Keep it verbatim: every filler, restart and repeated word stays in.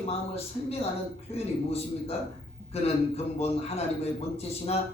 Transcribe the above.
마음을 설명하는 표현이 무엇입니까? 그는 근본 하나님의 본체시나.